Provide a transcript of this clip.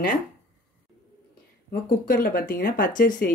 நம்ம குக்கரில் பார்த்தீங்கன்னா பச்சரிசியை